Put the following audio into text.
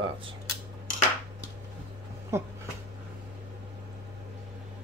That.